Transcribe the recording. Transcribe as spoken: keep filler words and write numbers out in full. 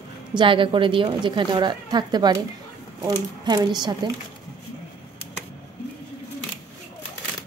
জায়গা করে দিও যেখানে ওরা থাকতে পারে ওর ফ্যামিলির সাথে।